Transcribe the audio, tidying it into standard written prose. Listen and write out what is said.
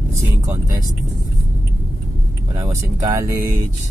Singing contest. When I was in college.